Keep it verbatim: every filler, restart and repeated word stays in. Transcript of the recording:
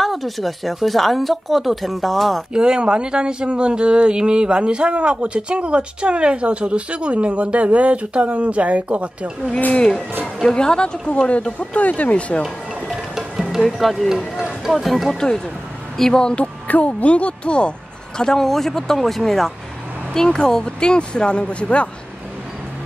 따로 둘 수가 있어요. 그래서 안 섞어도 된다. 여행 많이 다니신 분들 이미 많이 사용하고 제 친구가 추천을 해서 저도 쓰고 있는 건데 왜 좋다는지 알 것 같아요. 여기, 여기 하라주쿠 거리에도 포토이즘이 있어요. 여기까지 퍼진 포토이즘. 이번 도쿄 문구 투어 가장 오고 싶었던 곳입니다. Think of Things라는 곳이고요.